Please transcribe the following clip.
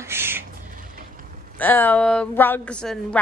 Rugs and